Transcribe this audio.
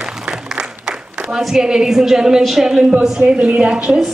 Once again, ladies and gentlemen, Sherlyn Bhosle, the lead actress.